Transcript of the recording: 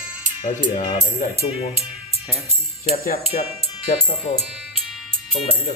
Nó chỉ đánh giải trung thôi. Chép thấp thôi, không đánh được.